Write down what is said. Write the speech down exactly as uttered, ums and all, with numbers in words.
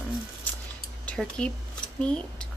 Turkey meat.